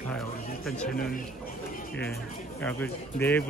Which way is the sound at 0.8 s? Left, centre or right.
Left.